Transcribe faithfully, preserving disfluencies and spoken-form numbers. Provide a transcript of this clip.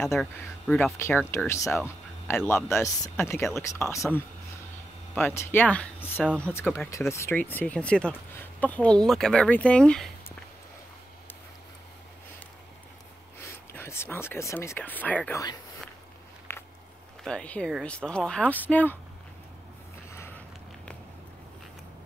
Other Rudolph characters. So I love this. I think it looks awesome. But yeah, so let's go back to the street so you can see the, the whole look of everything. Oh, it smells good. Somebody's got fire going. But here's the whole house now.